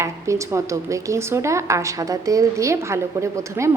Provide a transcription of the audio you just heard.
1 pinch মতো baking soda আর সাদা তেল দিয়ে ভালো করে প্রথমে।